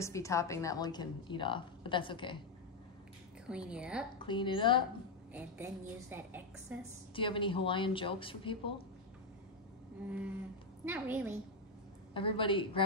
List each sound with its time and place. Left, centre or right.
0.0 s a woman's voice: centre
3.4 s a woman's voice: centre
4.2 s a woman's voice: centre
5.3 s a woman's voice: centre
7.2 s a woman's voice: centre
10.0 s a woman's voice: centre
12.1 s a woman's voice: centre